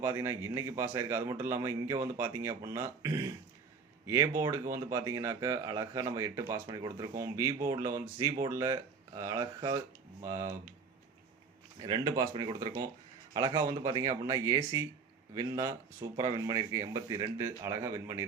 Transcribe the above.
பார்த்தீங்கன்னா இன்றைக்கி பாஸ் ஆயிருக்கு. அது மட்டும் இல்லாமல் இங்கே வந்து பார்த்தீங்க அப்படின்னா ஏ போர்டுக்கு வந்து பார்த்தீங்கன்னாக்கா அழகாக நம்ம 8 பாஸ் பண்ணி கொடுத்துருக்கோம். பி போர்டில் வந்து சி போர்டில் அழகாக 2 பாஸ் பண்ணி கொடுத்துருக்கோம். அழகாக வந்து பார்த்தீங்க அப்படின்னா ஏசி வின் தான் சூப்பராக வின் பண்ணியிருக்கு. 82 அழகாக வின் பண்ணியிருக்கு.